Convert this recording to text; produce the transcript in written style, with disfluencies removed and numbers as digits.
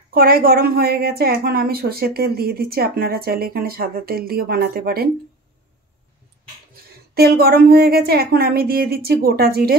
কড়াই গরম হয়ে গেছে, এখন আমি সর্ষের তেল দিয়ে দিচ্ছি। আপনারা চাইলে এখানে সাদা তেল দিয়েও বানাতে পারেন। তেল গরম হয়ে গেছে, এখন আমি দিয়ে দিচ্ছি গোটা জিরে।